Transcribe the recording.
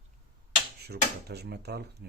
Śrubka też metal, nie.